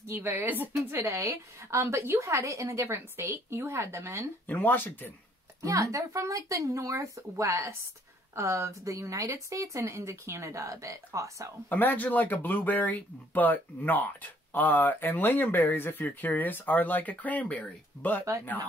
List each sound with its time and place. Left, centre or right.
0.2 s a woman's voice: right
0.8 s a woman's voice: right
2.9 s speech: right
4.5 s speech: left
5.6 s speech: right
8.4 s speech: right
11.7 s speech: left